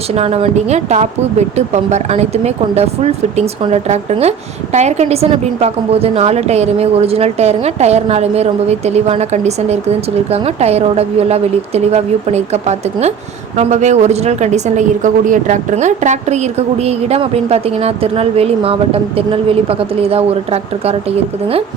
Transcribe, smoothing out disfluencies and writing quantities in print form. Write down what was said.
ஆன வண்டிங்க. Top, bed, bumper அனைத்துமே கொண்ட ஃபுல் ஃபிட்டிங்ஸ் கொண்ட டிராக்டருங்க. டயர் கண்டிஷன் அப்படின்னு பார்க்கும்போது நாலு டயருமே ஒரிஜினல் டயருங்க. டயர்னாலுமே ரொம்பவே தெளிவான கண்டிஷனில் இருக்குதுன்னு சொல்லியிருக்காங்க. டயரோட வியூ எல்லாம் தெளிவாக வியூ பண்ணியிருக்க பார்த்துக்குங்க. ரொம்பவே ஒரிஜினல் கண்டிஷனில் இருக்கக்கூடிய டிராக்டருங்க. டிராக்டர் இருக்கக்கூடிய இடம் அப்படின்னு பார்த்தீங்கன்னா திருநெல்வேலி மாவட்டம், திருநெல்வேலி பக்கத்துலேயே தான் ஒரு டிராக்டர் கரெக்டாக இருக்குதுங்க.